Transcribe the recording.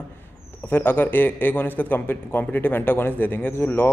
तो फिर अगर एगोनिस्ट के कॉम्पिटिटिव एंटागोनिस्ट दे देंगे तो जो लॉ।